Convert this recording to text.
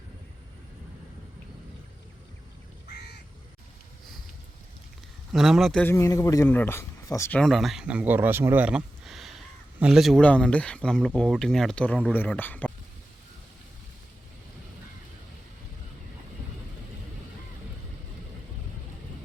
അങ്ങനെ നമ്മൾ അത്യാവശ്യം മീനൊക്കെ പിടിച്ചിട്ടുണ്ട് കേട്ടോ. ഫസ്റ്റ് റൗണ്ടാണേ, നമുക്ക് ഒരു പ്രാവശ്യം കൂടി വരണം. നല്ല ചൂടാവുന്നുണ്ട്. അപ്പോൾ നമ്മൾ പോയിട്ട് ഇനി അടുത്ത റൗണ്ട് കൂടി വരും കേട്ടോ.